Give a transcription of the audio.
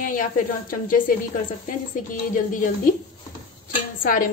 हैं या फिर चमचे से भी कर सकते हैं, जिससे कि ये जल्दी जल्दी सारे।